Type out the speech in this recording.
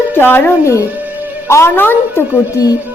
চরণে অনন্ত কোটি।